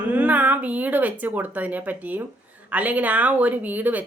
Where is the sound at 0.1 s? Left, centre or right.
Right.